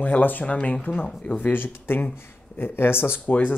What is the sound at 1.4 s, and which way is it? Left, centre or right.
Speech, left.